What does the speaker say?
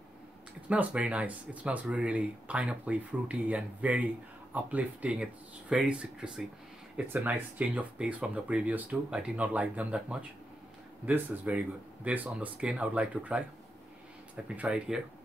It smells very nice. It smells really, really pineapple-y, fruity, and very uplifting. It's very citrusy. It's a nice change of pace from the previous two. I did not like them that much. This is very good. This on the skin, I would like to try. Let me try it here.